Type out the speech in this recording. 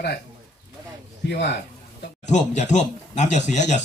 ได้ ที่ว่า ท่วมอย่าท่วมน้ำจะเสียอย่า